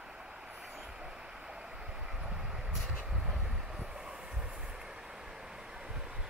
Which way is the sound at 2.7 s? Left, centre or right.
Centre.